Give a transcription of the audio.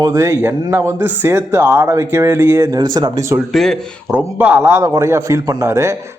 என்னை வந்து சேர்த்து ஆட வைக்கவே இல்லையே நெல்சன் அப்படின்னு சொல்லிட்டு ரொம்ப அழாத குறையாக ஃபீல் பண்ணார்.